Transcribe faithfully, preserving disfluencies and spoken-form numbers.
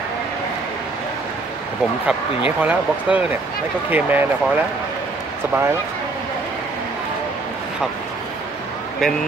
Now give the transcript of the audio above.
ผมขับอย่างนี้พอแล้ว Boxster เนี่ยไม่ก็ Cayman เนี่ยพอแล้ว สบายแล้ว ขับ เป็น